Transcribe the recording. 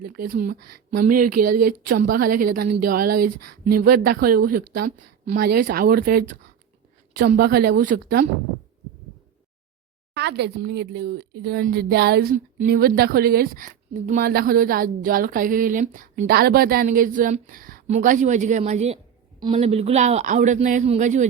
गाईस mummy केलं गाईस, चंपा खाल्या केल्यात आणि देवाला गाईस नैवेद्य दाखवले बघू शकता. माझ्या गाईस आवडतं गाईस चंपा खाल्या बघू शकता. हा तेच मी घेतले इकडे म्हणजे देवाला नैवेद्य दाखवले गाईस. तुम्हाला दाखवतो आज देवाला काय काय केले. डाळ भात आहे आणि गाईस मुगाची भाजी. काय माझी मला बिलकुल आवडत नाही मुगाची भाजी.